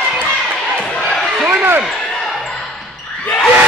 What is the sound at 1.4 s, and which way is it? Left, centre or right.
Basketball bounce, right.